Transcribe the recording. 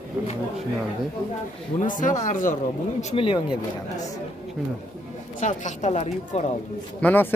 Tushunarli. Buni sal arzonroq, buni 3 millionga beramiz. 3 million. Sal taxtalari yupqaroq. Mana.